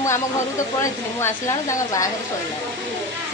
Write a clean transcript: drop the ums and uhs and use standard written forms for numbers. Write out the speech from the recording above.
ମୁଁ ଆମ ଘରକୁ ତ ପଳେଇଥିଲି, ମୁଁ ଆସିଲା ବେଳକୁ ତାଙ୍କର ବାହାଘର ସରିଲାଣି।